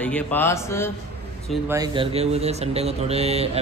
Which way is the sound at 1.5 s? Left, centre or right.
Centre.